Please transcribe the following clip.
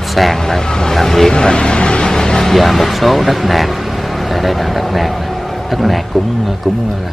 Sàng lại, mình làm nhuyễn lại. Và một số đất nạc, đây là đất nạc, đất nạc cũng là.